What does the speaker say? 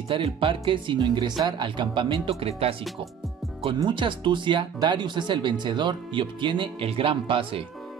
El parque, sino ingresar al campamento Cretácico. Con mucha astucia, Darius es el vencedor y obtiene el gran pase.